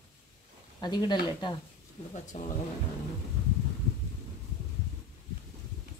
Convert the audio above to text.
അധികം ഇടല്ലേ കേട്ടോ. ഇത് പച്ചമുളക് നല്ലോണം.